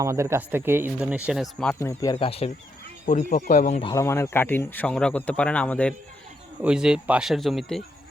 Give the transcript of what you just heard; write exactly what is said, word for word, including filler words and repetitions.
আমাদের কাছ থেকে ইন্দোনেশিয়ান স্মার্ট নেপিয়ার ঘাসের পরিপক্ক এবং ভালো মানের কাটিং সংগ্রহ করতে পারেন আমাদের ওই যে পাশের জমিতে।